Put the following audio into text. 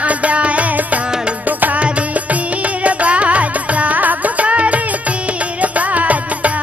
जा एहसान बुखारी पीर बादशाह, बुखारी पीर बादशाह।